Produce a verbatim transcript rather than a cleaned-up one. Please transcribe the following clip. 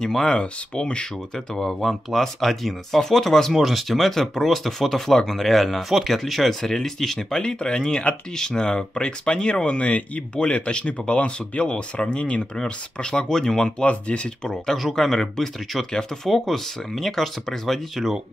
Снимаю с помощью вот этого OnePlus одиннадцать. По фото возможностям это просто фотофлагман реально. Фотки отличаются реалистичной палитрой, они отлично проэкспонированы и более точны по балансу белого в сравнении, например, с прошлогодним OnePlus десять Pro. Также у камеры быстрый четкий автофокус. Мне кажется, производителю